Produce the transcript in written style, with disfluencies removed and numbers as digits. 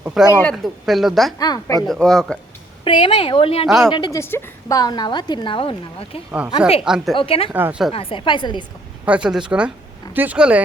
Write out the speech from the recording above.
ప్రేమ. పెళ్ళొద్దు. పెళ్ళొద్దా? ఆ, వద్దు, ఓకే. ప్రేమే ఓన్లీ అంటే ఏంటంటే జస్ట్ బాగున్నావా, తిన్నావా, ఉన్నావా, ఓకే. అంతే. సరే, అంతే. ఓకేనా? సరే. సరే, పైసలు తీసుకో. పైసలు తీసుకున్నా, తీసుకోలే.